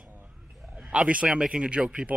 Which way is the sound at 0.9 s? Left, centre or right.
Right.